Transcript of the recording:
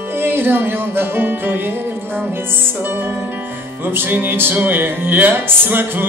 Jej ramiona ukojeniem dla mnie są, bo przy niej czuję, jak smakuje.